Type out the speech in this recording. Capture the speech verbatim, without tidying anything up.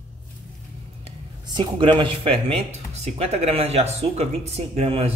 cinco gramas de fermento, cinquenta gramas de açúcar, vinte e cinco gramas.